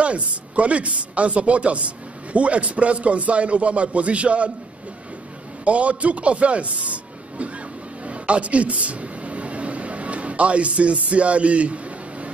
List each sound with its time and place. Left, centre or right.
0.0 s speech: right
5.7 s speech: right
8.0 s a sound: right